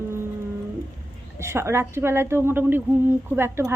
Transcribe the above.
রাত্রিবেলায় তো মোটামুটি ঘুম খুব একটা ভালো।